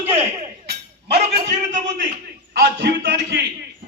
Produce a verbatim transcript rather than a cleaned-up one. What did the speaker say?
అందుకే మరొక జీవితం ఉంది. ఆ జీవితానికి.